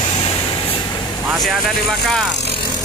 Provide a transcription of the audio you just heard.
Masih ada di belakang.